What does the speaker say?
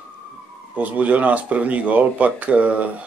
Povzbudil nás první gól, pak